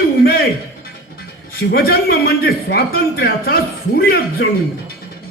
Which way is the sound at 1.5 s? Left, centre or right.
Left.